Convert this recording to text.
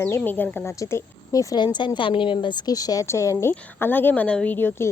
మీకు కనుక నచ్చితే మీ friends and family మెంబర్స్కి షేర్ చేయండి. అలాగే మన వీడియోకి.